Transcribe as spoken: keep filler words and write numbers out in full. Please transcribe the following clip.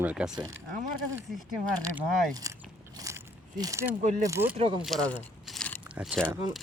আপনার কাছে? আমার কাছে সিস্টেম আর রে ভাই, সিস্টেম করলে বহুত রকম করা যায়। আচ্ছা। এখন।